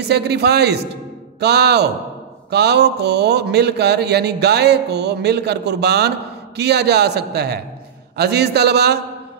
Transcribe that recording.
Sacrificed. Cow को मिलकर यानी गाय को मिलकर कुर्बान किया जा सकता है। अजीज़ तलबा।